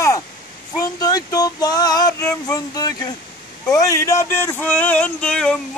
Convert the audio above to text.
Fındık toplarım fındık. Öyle bir fındığım.